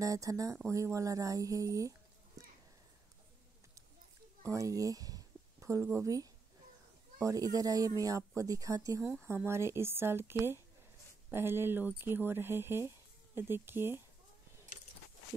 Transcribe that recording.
बनाया था ना, वही वाला राई है ये। और ये फूल गोभी। और इधर आइए, मैं आपको दिखाती हूँ हमारे इस साल के पहले लौकी हो रहे हैं। ये देखिए।